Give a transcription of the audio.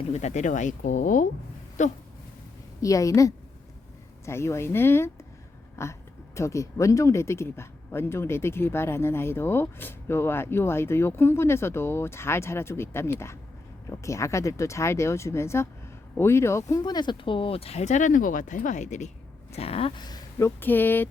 여기다 내려와 있고, 또 이 아이는, 자, 이 아이는 저기 원종 레드길바, 원종 레드길바라는 아이도 요 아이도 요 콩분에서도 잘 자라주고 있답니다. 이렇게 아가들도 잘 내어주면서 오히려 콩분에서 더 잘 자라는 것 같아요, 아이들이. 자, 이렇게.